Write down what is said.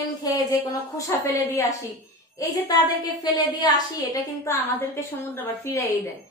খেয়ে যে কোনো খোসা ফেলে দিয়ে আসি, এই যে তাদেরকে ফেলে দিয়ে আসি, এটা কিন্তু আমাদেরকে সমুদ্র আবার ফিরেই দেয়।